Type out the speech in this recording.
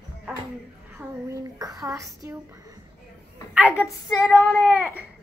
Halloween costume. I could sit on it.